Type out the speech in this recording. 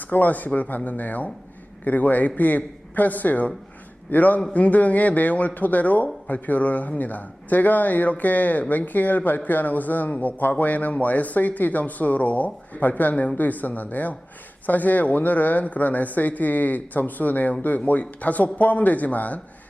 Scholarship을 받는 내용, 그리고 AP 패스율, 이런 등등의 내용을 토대로 발표를 합니다. 제가 이렇게 랭킹을 발표하는 것은 뭐 과거에는 뭐 SAT 점수로 발표한 내용도 있었는데요. 사실 오늘은 그런 SAT 점수 내용도 뭐 다소 포함은 되지만